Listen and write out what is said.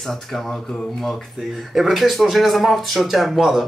Сега тук малко малката и... Е, братле, ще оженя за малката, защото тя е млада.